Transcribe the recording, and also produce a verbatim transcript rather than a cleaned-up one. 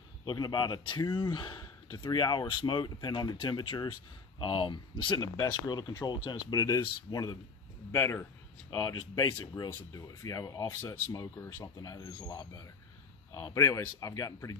Looking about a two to three hour smoke, depending on your temperatures. Um, this isn't the best grill to control temps, but it is one of the better, uh, just basic grills to do it. If you have an offset smoker or something, that is a lot better. Uh, but anyways, I've gotten pretty